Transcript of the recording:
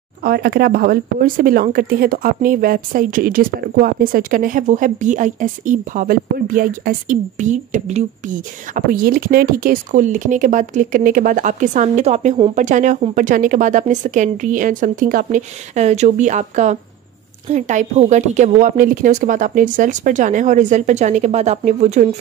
और अगर आप बहावलपुर से बिलोंग करते हैं तो आपने वेबसाइट जिस पर को आपने सर्च करना है वो है BISE Bahawalpur, BISE BWP, आपको ये लिखना है, ठीक है। इसको लिखने के बाद, क्लिक करने के बाद आपके सामने तो आपने होम पर जाना है और होम पर जाने के बाद आपने secondary and something आपने जो भी आपका टाइप होगा, ठीक है, वो आपने लिखना है। उसके बाद आपने रिजल्ट्स पर जाना है और रिजल्ट पर जाने के बाद आपने वो जो